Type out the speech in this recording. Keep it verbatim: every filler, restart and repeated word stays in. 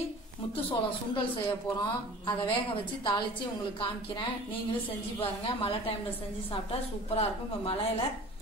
முத்து சோளம் சுண்டல் செய்ய போகிறோம். அதை வேக வச்சு தாளித்து உங்களுக்கு காமிக்கிறேன். நீங்களும் செஞ்சு பாருங்கள். மழை டைமில் செஞ்சு சாப்பிட்டா சூப்பராக இருக்கும். இப்போ மழையில்.